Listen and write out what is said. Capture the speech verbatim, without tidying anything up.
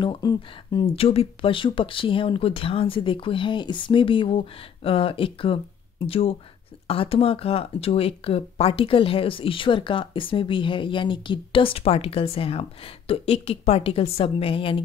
जो भी पशु पक्षी हैं उनको ध्यान से देखो हैं, इसमें भी वो एक जो आत्मा का जो एक पार्टिकल है उस ईश्वर का इसमें भी है, यानी कि डस्ट पार्टिकल्स हैं हम, तो एक एक पार्टिकल सब में है, यानी।